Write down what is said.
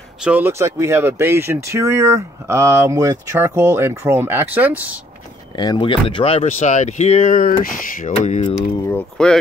So it looks like we have a beige interior with charcoal and chrome accents. And we'll get the driver's side here, show you real quick.